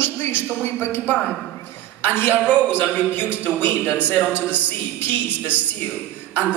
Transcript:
Нужды, что мы погибаем. And he arose and rebuked the wind and said unto the sea, "Peace, be still." And the